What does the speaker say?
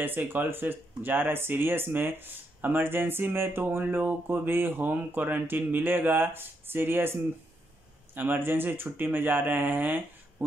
जैसे गल्फ से जा रहा है सीरियस में, इमरजेंसी में, तो उन लोगों को भी होम क्वारंटीन मिलेगा। सीरियस इमरजेंसी छुट्टी में जा रहे हैं।